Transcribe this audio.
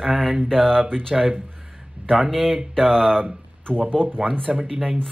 And which I've done it to about 179.